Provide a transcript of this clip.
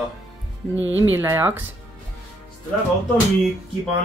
Nii, mille jaoks? Siis tuleb auto müüki panna.